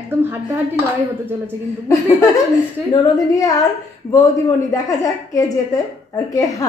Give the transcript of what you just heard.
একদম হাড্ডাহাড্ডি লড়াই হতে চলেছে কিন্তু, বুঝতেই পারছো নিশ্চয়ই। ননদিনী আর বৌদিমণি, দেখা যাক কে জেতে আর কে।